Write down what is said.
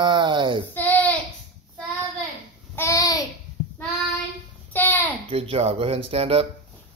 5, 6, 7, 8, 9, 10. Good job. Go ahead and stand up.